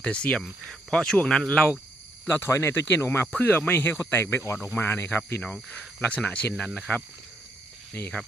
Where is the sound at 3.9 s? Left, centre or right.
Left.